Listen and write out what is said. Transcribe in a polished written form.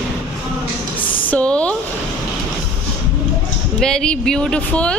So very beautiful.